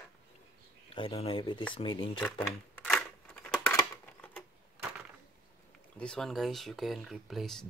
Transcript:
I don't know if it is made in Japan. This one guys, you can replace.